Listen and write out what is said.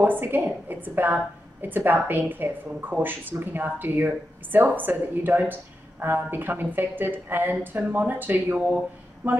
Again, it's about being careful and cautious, looking after yourself so that you don't become infected, and to monitor your